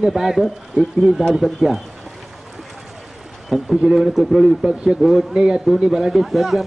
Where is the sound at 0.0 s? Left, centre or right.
Centre.